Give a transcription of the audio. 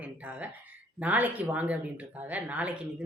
நாளைக்கு வாங்க அப்படின்ட்டுருக்காங்க. நாளைக்கு.